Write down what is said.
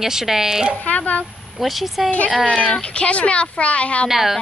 Yesterday. How about What'd she say? Catch me out fry. How about that?